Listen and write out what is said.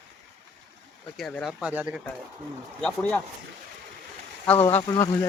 कॅमेरावर पाणी आले का काय? या पुढे या. हा बाबा, आपण मागून.